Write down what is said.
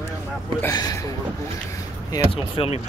Yeah, it's gonna film you.